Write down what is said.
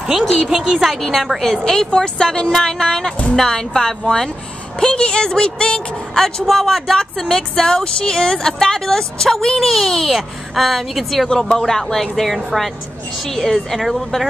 Pinky. Pinky's ID number is A4799951. Pinky is, we think, a Chihuahua Dachshund mix, so she is a fabulous Chiweenie. You can see her little bowed out legs there in front. She is, and her little bit of